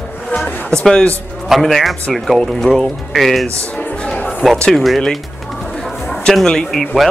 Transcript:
I suppose, I mean, the absolute golden rule is, well, two really. Generally eat well.